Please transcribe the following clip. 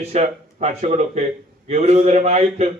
ഭാഷകളൊക്കെ ഗൗരവതരമായിട്ട്.